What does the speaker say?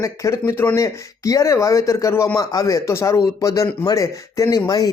અને ખેડૂત મિત્રોને ક્યારે વાવેતર કરવામાં આવે તો સારું ઉત્પાદન મળે તેની માહિતી.